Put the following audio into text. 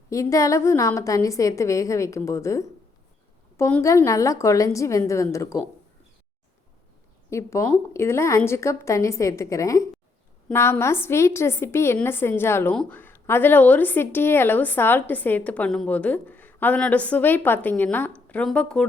இந்த அளவு நாம் தண்ணி சேர்த்து வேக வைக்கும்போது பொங்கல் நல்லா குழஞ்சி வெந்து வந்திருக்கும். இப்போ இதில் 5 கப் தண்ணி சேர்த்துக்கிறேன். நாம் ஸ்வீட் ரெசிபி என்ன செஞ்சாலும் அதில் ஒரு சிட்டிகை அளவு சால்ட்டு சேர்த்து பண்ணும்போது அதனோட சுவை பார்த்திங்கன்னா ரொம்ப.